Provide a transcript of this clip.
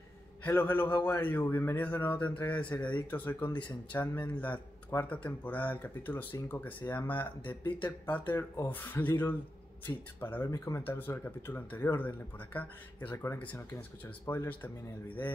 Hello, hello, how are you? Bienvenidos de nuevo a otra entrega de Seriadictos. Hoy con Disenchantment, la cuarta temporada, el capítulo 5, que se llama The Pitter Patter of Little Feet. Para ver mis comentarios sobre el capítulo anterior, denle por acá. Y recuerden que si no quieren escuchar spoilers, terminen el video.